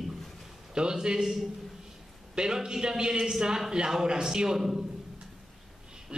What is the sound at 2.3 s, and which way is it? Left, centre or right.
A man's voice, right.